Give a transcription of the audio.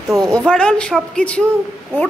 তো ওভারঅল সব কিছু।